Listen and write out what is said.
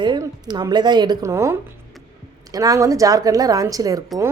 நம்மளே தான் எடுக்கணும். நாங்கள் வந்து ஜார்க்கண்டில் ராஞ்சியில் இருக்கோம்.